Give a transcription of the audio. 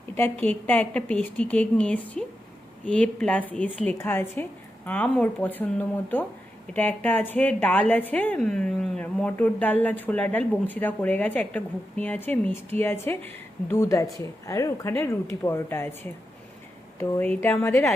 এটা কেকটা একটা পেস্ট্রি কেক নিয়ে এসেছি, A+S লেখা আছে, আম ওর পছন্দ মতো। এটা একটা আছে ডাল আছে, মটর ডাল না ছোলা ডাল, বংশীদা করে গেছে। একটা ঘুগনি আছে, মিষ্টি আছে, দুধ আছে, আর ওখানে রুটি পরোটা আছে। তো এটা আমাদের।